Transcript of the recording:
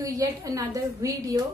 Yet another video.